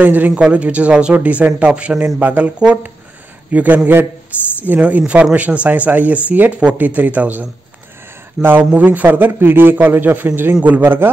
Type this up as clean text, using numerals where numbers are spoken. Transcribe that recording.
Engineering College, which is also a decent option in Bagalkot, you can get, you know, Information Science ISC at 43,000. Now moving further, PDA College of Engineering, Gulbarga,